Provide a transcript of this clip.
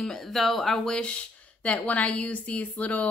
Though I wish that when I use these little